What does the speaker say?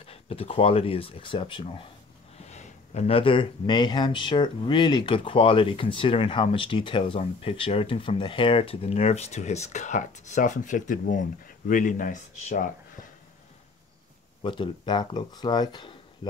but the quality is exceptional. Another Mayhem shirt, really good quality considering how much detail is on the picture. Everything from the hair to the nerves to his cut. Self-inflicted wound, really nice shot. What the back looks like.